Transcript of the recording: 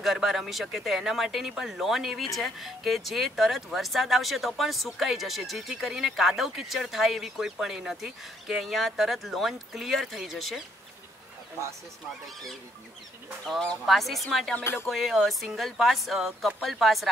ગરબા રમી શકે. તો એના માટેની પણ લોન એવી છે કે જે તરત વરસાદ આવશે તો પણ સુકાઈ જશે, જેથી કરીને કાદવ કિચડ થાય એવી કોઈ પણ એ નથી કે અહીંયા તરત લોન ક્લિયર થઈ જશે. પાસીસ માટે કેવી રીતની? પાસીસ માટે અમે લોકોએ single pass, couple pass.